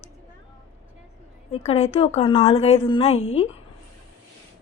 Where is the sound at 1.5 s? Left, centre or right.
Left.